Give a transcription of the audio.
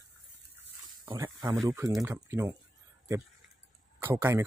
เอาละ พามาดูผึ้งกันครับพี่น้อง แต่เข้าใกล้ไม่